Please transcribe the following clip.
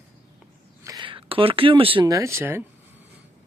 Korkuyor musun lan sen?